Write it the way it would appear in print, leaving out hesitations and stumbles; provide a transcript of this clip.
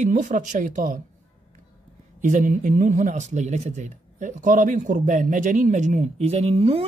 مفرد شيطان، إذا النون هنا أصلية ليست زايدة. قرابين قربان، مجانين مجنون، إذا النون.